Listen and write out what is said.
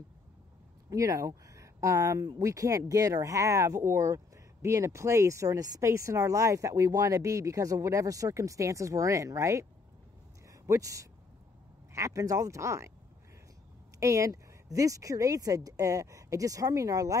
You know, we can't get or have or be in a place or in a space in our life that we want to be because of whatever circumstances we're in, right? Which happens all the time. And this creates a disharmony in our life.